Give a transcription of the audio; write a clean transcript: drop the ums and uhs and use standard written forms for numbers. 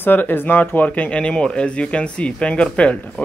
Is not working anymore, as you can see, finger failed.